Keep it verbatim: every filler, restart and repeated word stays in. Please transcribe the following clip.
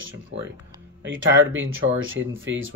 For you. Are you tired of being charged hidden fees?